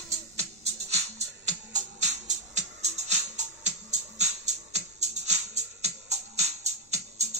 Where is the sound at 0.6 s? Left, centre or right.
Right.